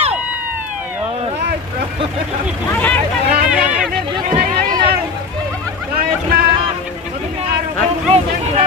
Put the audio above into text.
Ayun. Grabe ang energy ko na ngayon. Kahit na madaling araw.